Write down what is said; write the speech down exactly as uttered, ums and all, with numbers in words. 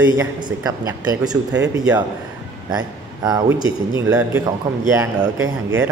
Nha, nó sẽ cập nhật theo cái xu thế bây giờ. Đấy, à, quý anh chị sẽ nhìn lên cái khoảng không gian ở cái hàng ghế.